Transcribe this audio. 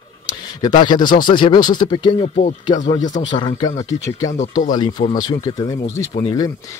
¿Qué tal, gente? Somos ustedes y vemos este pequeño podcast. Bueno, ya estamos arrancando aquí, checando toda la información que tenemos disponible.